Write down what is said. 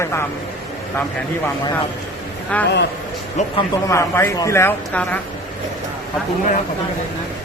ตามแผนที่วางไว้ครับ ก็ลบความตรงประมาทไว้ที่แล้วนะ ขอบคุณด้วยครับขอบคุณครับ